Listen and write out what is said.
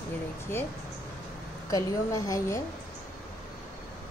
ये देखिए कलियों में है ये।